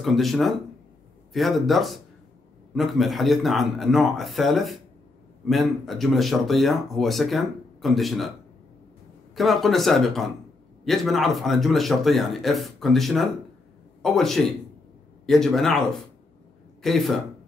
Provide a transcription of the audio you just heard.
Conditional. في هذا الدرس نكمل حديثنا عن النوع الثالث من الجملة الشرطية، هو second conditional. كما قلنا سابقا، يجب أن نعرف عن الجملة الشرطية، يعني if conditional. أول شيء يجب أن نعرف كيف.